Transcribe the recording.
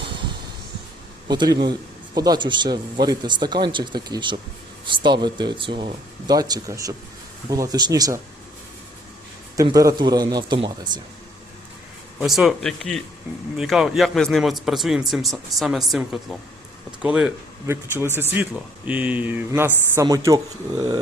Потрібно в подачу ще варити стаканчик такий, щоб вставити цього датчика, щоб була точніша температура на автоматиці. Ось як ми з ним от працюємо саме з цим котлом. От коли виключилося світло і в нас самотьок.